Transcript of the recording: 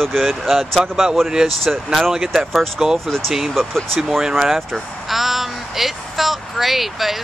Good. Talk about what it is to not only get that first goal for the team, but put two more in right after. It felt great, but it